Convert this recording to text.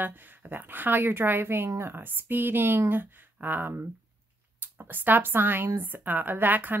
about how you're driving, speeding, stop signs, that kind